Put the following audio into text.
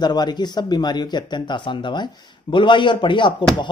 दरबारी की सब बीमारियों की अत्यंत आसान दवाएं। बुलवाइए और पढ़िए, आपको बहुत।